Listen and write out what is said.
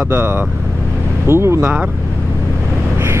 Lunar.